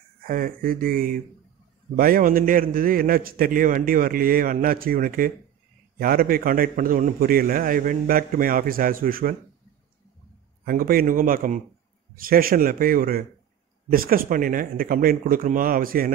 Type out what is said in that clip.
இது பயம் வந்துகிட்டே இருந்தது. என்னாச்சு தெரியலையே, வண்டி வரலையே, என்னாச்சு இவனுக்கு, யாரை போய் காண்டாக்ட் பண்ணுறது ஒன்றும் புரியலை. I went back to my office as usual. அங்கே போய் நுங்கம்பாக்கம் ஸ்டேஷனில் போய் ஒரு டிஸ்கஸ் பண்ணினேன். இந்த கம்ப்ளைண்ட் கொடுக்கணுமா அவசியம் என்ன.